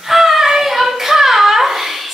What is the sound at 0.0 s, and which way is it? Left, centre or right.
Hands, centre.